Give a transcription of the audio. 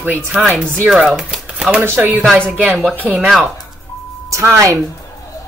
Time, 0. I want to show you guys again what came out. Time.